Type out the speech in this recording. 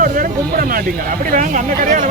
ஒரு தரம் கும்பிட மாட்டீங்க. அப்படி வாங்க அந்த கரையால.